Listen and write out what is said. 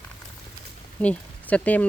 นี่จะเต็ม